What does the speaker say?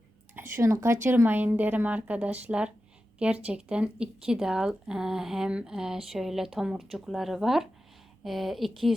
Şunu kaçırmayın derim arkadaşlar. Gerçekten iki dal hem şöyle tomurcukları var. İki.